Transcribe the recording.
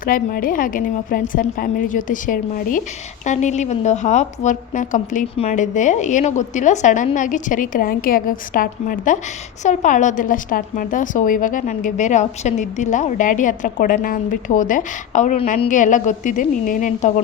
Subscribe ಮಾಡಿ, ಹಾಗೆ ನಿಮ್ಮ friends and family ಜೊತೆ ಶೇರ್ ಮಾಡಿ. ನಾನಿಲ್ಲಿ ಒಂದು ಹಾಫ್ ವರ್ಕ್ನ ಕಂಪ್ಲೀಟ್ ಮಾಡಿದ್ದೆ. ಏನೋ ಗೊತ್ತಿಲ್ಲ, ಸಡನ್ನಾಗಿ ಚರಿ ಕ್ರ್ಯಾಂಕಿ ಆಗೋಕ್ಕೆ ಸ್ಟಾರ್ಟ್ ಮಾಡ್ದೆ, ಸ್ವಲ್ಪ ಅಳೋದೆಲ್ಲ ಸ್ಟಾರ್ಟ್ ಮಾಡ್ದೆ. ಸೊ ಇವಾಗ ನನಗೆ ಬೇರೆ ಆಪ್ಷನ್ ಇದ್ದಿಲ್ಲ, ಅವ್ರ ಡ್ಯಾಡಿ ಹತ್ರ ಕೊಡೋಣ ಅಂದ್ಬಿಟ್ಟು ಹೋದೆ. ಅವರು ನನಗೆ ಎಲ್ಲ ಗೊತ್ತಿದೆ, ನೀನು ಏನೇನು ತೊಗೊಂಡು.